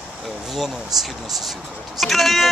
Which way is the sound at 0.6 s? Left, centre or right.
Centre.